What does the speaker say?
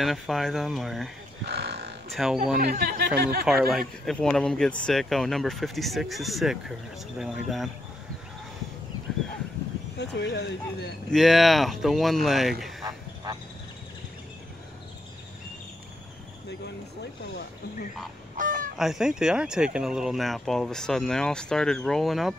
Identify them or tell one from the part, like if one of them gets sick, oh, number 56 is sick or something like that. That's weird how they do that. Yeah, the one leg. They going to sleep or what? I think they are taking a little nap all of a sudden. They all started rolling up.